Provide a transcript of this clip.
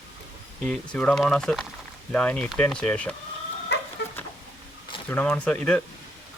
ഈ സ്യൂഡോമോണാസ് ലായനി ഇട്ടതിന് ശേഷം സ്യൂഡോമോണാസ് ഇത്.